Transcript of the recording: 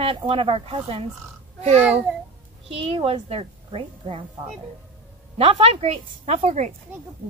Met one of our cousins who he was their great-grandfather. Not five greats, not four greats.